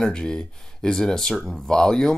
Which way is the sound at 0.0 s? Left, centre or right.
Centre.